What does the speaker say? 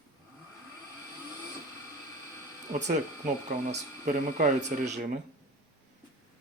Оце кнопка у нас перемикаються режими.